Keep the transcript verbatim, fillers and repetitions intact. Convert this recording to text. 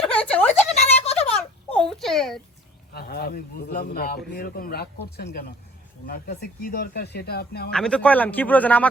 হয়েছে, ওই জায়গায় দাঁড়ায় কথা বল। পৌঁছে। আমি বুঝলাম না, আপনি এরকম রাগ করছেন কেন? ওনার কাছে কি দরকার সেটা আপনি আমার আমি তো কইলাম কি প্রয়োজন আমার।